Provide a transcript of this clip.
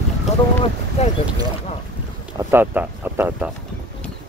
子供がちっちゃい時はな。あったあった、あったあった。